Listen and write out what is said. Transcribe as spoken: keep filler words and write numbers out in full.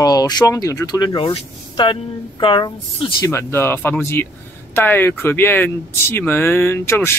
双顶置凸轮轴单缸四气门的发动机，带可变气门正时。